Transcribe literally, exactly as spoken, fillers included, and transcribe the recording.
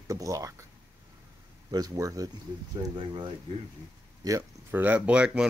The block. But it's worth it. Did the same thing with that Gucci. Yep, for that black mud.